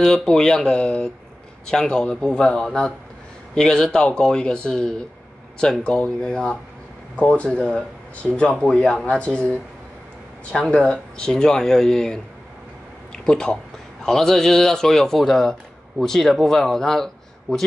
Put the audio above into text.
这是不一样的枪头的部分哦。那一个是倒钩，一个是正钩，你可以看到钩子的形状不一样。那其实枪的形状也有一点不同。好，那这就是它所有附的武器的部分哦。那武器。